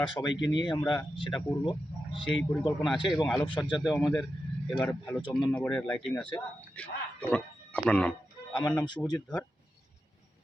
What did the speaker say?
সবাইকে নিয়ে আমরা সেটা করব, সেই পরিকল্পনা আছে। এবং আলোকসজ্জাতেও আমাদের এবার ভালো চন্দননগরের লাইটিং আছে। তো আপনার নাম? আমার নাম শুভজিৎ ধর।